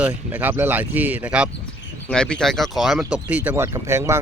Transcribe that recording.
เลยนะครับหลายๆที่นะครับ ไงพี่ชัยก็ขอให้มันตกที่จังหวัดกำแพงบ้าง